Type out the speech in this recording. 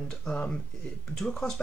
do a cost